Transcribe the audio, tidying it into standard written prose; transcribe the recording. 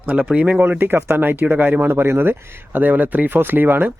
നല്ല premium quality kaftan നൈറ്റിയുടെ കാര്യമാണ് പറയുന്നത്. അതേപോലെ 3/4 സ്ലീവാണ്.